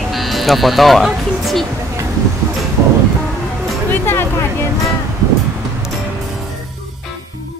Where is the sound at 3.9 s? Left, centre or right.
Left.